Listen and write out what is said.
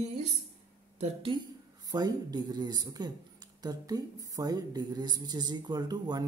Is 35 degrees. Okay, 35 degrees, which is equal to 1.